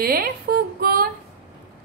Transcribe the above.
ફુગ્ગો.